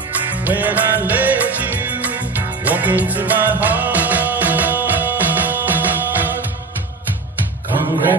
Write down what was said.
When I let you walk into my heart.